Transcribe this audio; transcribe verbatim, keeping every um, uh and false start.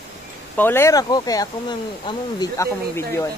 Paulay ra ko kay ako mong among ako mong video.